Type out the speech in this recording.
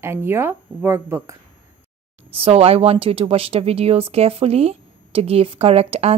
and your workbook. So I want you to watch the videos carefully to give correct answers.